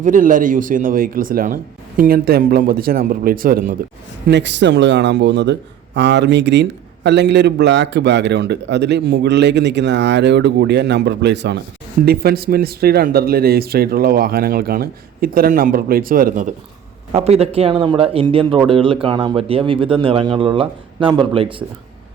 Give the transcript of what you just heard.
ഇവരെല്ലാവരും യൂസ് ചെയ്യുന്ന വെഹിക്കിൾസിലാണ് ഇങ്ങനത്തെ എംബ്ലം പതിച്ച നമ്പർ പ്ലേറ്റ്സ് വരുന്നത്. നെക്സ്റ്റ് നമ്മൾ കാണാൻ പോകുന്നത് ആർമി ഗ്രീൻ അല്ലെങ്കിൽ ഒരു ബ്ലാക്ക് ബാക്ക്ഗ്രൗണ്ട്, അതിൽ മുകളിലേക്ക് നിൽക്കുന്ന ആരോട് കൂടിയ നമ്പർ പ്ലേറ്റ്സ് ആണ്. ഡിഫൻസ് മിനിസ്ട്രിയുടെ അണ്ടറിൽ രജിസ്റ്റർ ചെയ്തിട്ടുള്ള വാഹനങ്ങൾക്കാണ് ഇത്തരം നമ്പർ പ്ലേറ്റ്സ് വരുന്നത്. അപ്പോൾ ഇതൊക്കെയാണ് നമ്മുടെ ഇന്ത്യൻ റോഡുകളിൽ കാണാൻ പറ്റിയ വിവിധ നിറങ്ങളിലുള്ള നമ്പർ പ്ലേറ്റ്സ്.